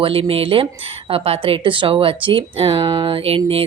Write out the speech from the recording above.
ಒಲೆ ಮೇಲೆ ಪಾತ್ರೆ ಇಟ್ಟು ಸ್ಟವ್ ಹಚ್ಚಿ ಎಣ್ಣೆ.